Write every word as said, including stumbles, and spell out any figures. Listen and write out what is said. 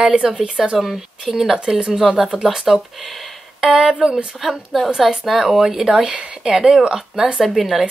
Jeg liksom fiksa sånn ting da til liksom sånn at jeg har fått lasta opp eh, vlogmas fra femtende og sekstende, og i dag er det jo attende, så jeg begynner liksom.